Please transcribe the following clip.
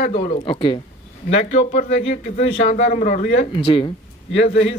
दो लोग। ओके। नेक के ऊपर देखिए कितनी शानदार एम्ब्रॉयडरी है। जी। ये सही।